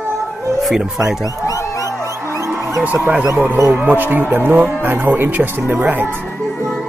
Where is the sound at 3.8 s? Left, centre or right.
Right.